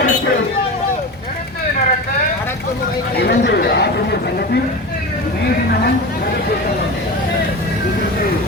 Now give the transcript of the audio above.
இலங்கை ஆசிரியர் சங்கத்தின் மே தினமும்.